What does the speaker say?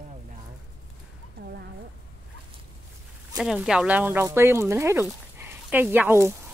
Đây là dầu, là lần đầu tiên mình thấy được cây dầu.